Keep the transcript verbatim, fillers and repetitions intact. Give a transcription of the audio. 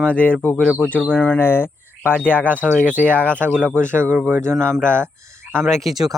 আমাদের পুকুরে প্রচুর পরিমাণে পাড় দিয়ে আগাছা হয়ে গেছে, এই আগাছাগুলো পরিষ্কার করবো। এর জন্য আমরা আমরা কিছু।